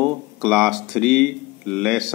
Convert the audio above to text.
Class 3 lesson.